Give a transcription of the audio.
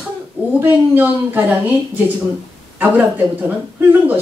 1500년 가량이 이제 지금 아브라함 때부터는 흐른 것이에요.